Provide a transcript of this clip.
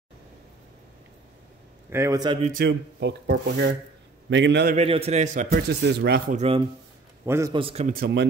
Hey, what's up YouTube? PokePurple here. Making another video today. So I purchased this raffle drum. Wasn't supposed to come until Monday.